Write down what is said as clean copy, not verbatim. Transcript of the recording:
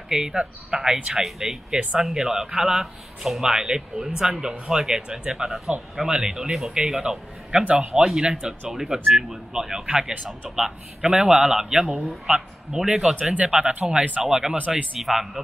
記得帶齊你嘅新嘅樂悠卡啦，同埋你本身用開嘅長者八達通，咁啊嚟到呢部機嗰度，咁就可以咧就做呢個轉換樂悠卡嘅手續啦。咁啊，因為阿南而家冇呢一個長者八達通喺手啊，咁啊所以示範唔到。